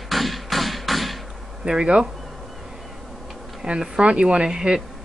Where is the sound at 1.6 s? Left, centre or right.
Right.